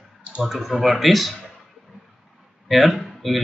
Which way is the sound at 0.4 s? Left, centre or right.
Centre.